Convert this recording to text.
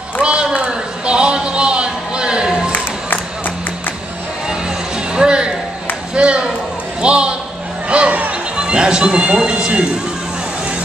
Drivers behind the line, please. 3, 2, 1, go. Match number 42.